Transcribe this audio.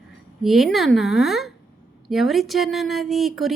ఏం నాన్న, ఎవరిచ్చారు నాన్న అది?